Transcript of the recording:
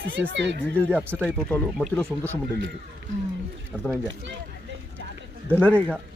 చేస్తే జల్దీ జల్దీ అప్సెట్ అయిపోతారు, మధ్యలో సంతోషం ఉండలేదు. అర్థమైందా? ధనరేఖ.